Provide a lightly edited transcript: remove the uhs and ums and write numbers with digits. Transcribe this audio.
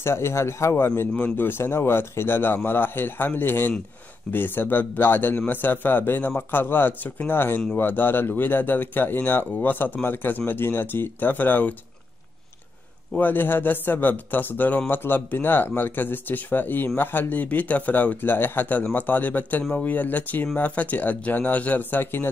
نسائها الحوامل منذ سنوات خلال مراحل حملهن بسبب بعد المسافة بين مقرات سكناهن ودار الولادة الكائنة وسط مركز مدينة تافراوت. ولهذا السبب تصدر مطلب بناء مركز استشفائي محلي بتافراوت لائحة المطالب التنموية التي ما فتئت جناجر ساكنة.